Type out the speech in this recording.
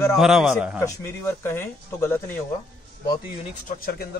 भरा हुआ है। कश्मीरी वर्क कहें तो गलत नहीं होगा, बहुत ही यूनिक स्ट्रक्चर के अंदर।